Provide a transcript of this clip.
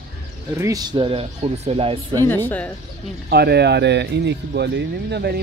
ریش داره خروس لهستانی. اینه شاید. اینه. آره، این یکی بالایی نمی‌دونم، ولی.